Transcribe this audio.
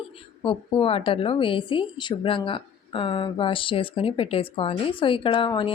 ఉప్పు వాటర్లో వేసి శుభ్రంగా వాష్ చేసుకొని పెట్టేసుకోవాలి. సో ఇక్కడ ఆనియన్.